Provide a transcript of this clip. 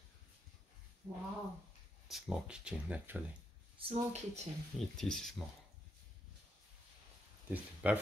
Wow. Small kitchen, actually. Small kitchen. It is small. This is the bathroom.